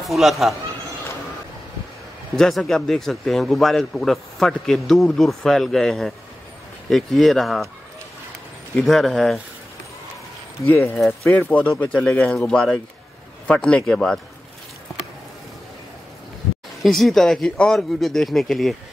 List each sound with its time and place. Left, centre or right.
0.1 s a man's voice: centre
2.3 s a man's voice: centre
8.7 s a man's voice: centre
10.7 s a man's voice: left; by 14.2 s centre
16.8 s a man's voice: centre